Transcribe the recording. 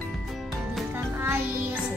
Sediakan air.